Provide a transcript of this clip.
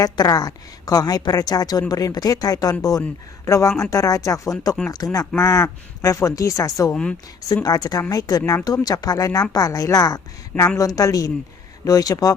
และตราด ขอให้ประชาชนบริเวณประเทศไทยตอนบน ระวังอันตรายจากฝนตกหนักถึงหนักมาก และฝนที่สะสม ซึ่งอาจจะทำให้เกิดน้ำท่วมฉับพลันและน้ำป่าไหลหลาก น้ำล้นตลิ่ง โดยเฉพาะ